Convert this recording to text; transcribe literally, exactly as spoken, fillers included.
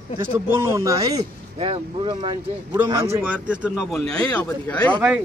त्यस्तो बोल्नुहुन्न है। बुढो मान्छे बुढो मान्छे भएर त्यस्तो नबोल्ने है अबदेखि है।